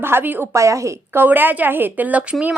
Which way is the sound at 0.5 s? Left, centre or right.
Right.